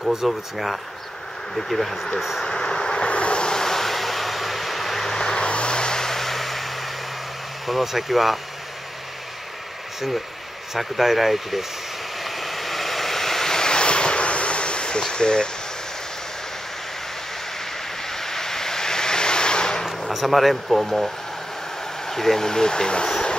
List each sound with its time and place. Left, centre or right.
0.3 s speech: centre
1.5 s speech: centre
2.4 s vehicle: left
3.1 s vehicle: left
3.4 s vehicle: centre
5.1 s vehicle: centre
5.4 s vehicle: left; by 6.7 s centre
7.6 s speech: centre
10.7 s speech: centre
12.2 s waves: centre; by 15.5 s left
18.1 s vehicle: centre
20.1 s speech: centre
22.5 s speech: left